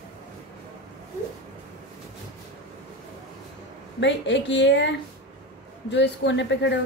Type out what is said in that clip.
भाई एक ये है जो इस कोने पे खड़े हो।